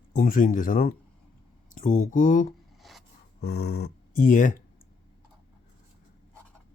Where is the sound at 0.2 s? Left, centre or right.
Left.